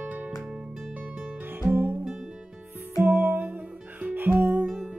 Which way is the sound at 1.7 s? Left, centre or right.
Right.